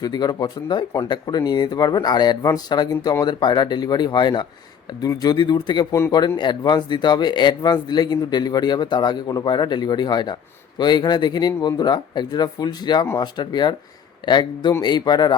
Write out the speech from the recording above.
যদি কারো পছন্দ হয় কন্ট্যাক্ট করে নিয়ে নিতে পারবেন। আর অ্যাডভান্স ছাড়া কিন্তু আমাদের পায়রা ডেলিভারি হয় না। যদি দূর থেকে ফোন করেন অ্যাডভান্স দিতে হবে, অ্যাডভান্স দিলে কিন্তু ডেলিভারি হবে, তার আগে কোনো পায়রা ডেলিভারি হয় না। তো এখানে দেখে নিন বন্ধুরা, একজোড়া ফুল শিরা মাস্টার পেয়ার, একদম এই পায়রা।